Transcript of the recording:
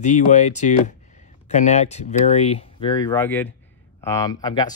The way to connect, very, very rugged. I've got